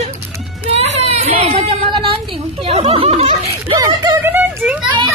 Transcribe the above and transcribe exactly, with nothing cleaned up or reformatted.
Eh, macam makan anjing. Makan anjing.